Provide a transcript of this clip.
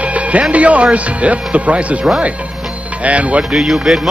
Can be yours if the price is right. And what do you bid?